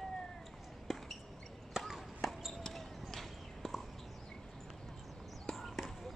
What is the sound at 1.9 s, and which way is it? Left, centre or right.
Chop, centre.